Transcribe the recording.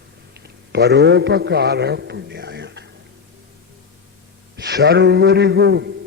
ಪರೋಪಕಾರ ಪುಣ್ಯಾಯ, ಸರ್ವರಿಗೂ.